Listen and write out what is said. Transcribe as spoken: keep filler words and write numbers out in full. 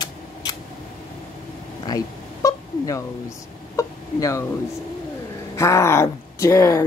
I boop nose, boop nose. How dare